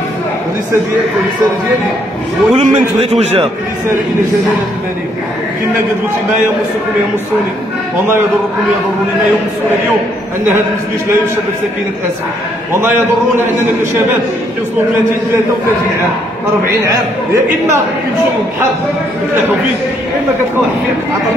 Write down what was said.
الرسالة ديالي ولمن تبغي توجهها؟ الرسالة إلى جلاله الملك، كما قلت ما يمسكم يمسني وما يضركم يضرني. ما يمسنا اليوم ان هذا المجلس لا يشرف سكينة اسفي، وما يضرنا اننا كشباب كيوصلوا 30 33 عام 40 عام، يا اما كيمشيو للبحر يفتحوا فيه، يا اما كتلقى واحد الفئة كتعطى.